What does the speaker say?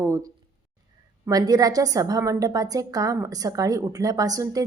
मंदिराच्या सभामंडपाचे काम सकाळी उठल्यापासून ते.